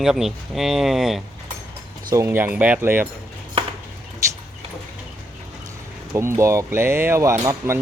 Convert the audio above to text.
ครับนี่แหม ทรงอย่างแบดเลยครับ ผมบอกแล้วว่าน็อตมัน